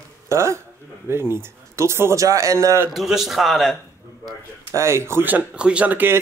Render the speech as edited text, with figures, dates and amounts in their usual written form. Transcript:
Huh? Weet ik niet. Tot volgend jaar en doe rustig aan, hè. Hey, groetjes aan de kids.